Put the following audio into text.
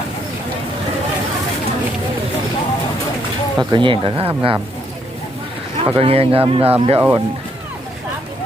ผักกระแยงก็งามงาม ผักกระแยงงามงามเดี๋ยวเอาอัน